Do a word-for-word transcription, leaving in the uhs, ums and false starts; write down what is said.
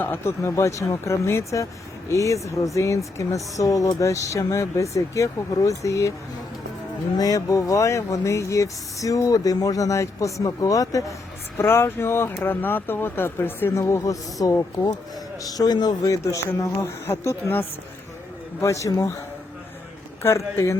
А тут ми бачимо крамниця із грузинськими солодощами, без яких у Грузії не буває. Вони є всюди. Можна навіть посмакувати справжнього гранатового та апельсинового соку, щойно видушеного. А тут у нас бачимо картини.